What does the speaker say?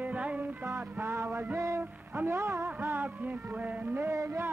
တိုင်းသာထာဝစဉ်အများအပြင်းွယ်နေကြ။